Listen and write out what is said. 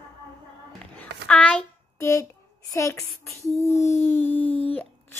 I did 60.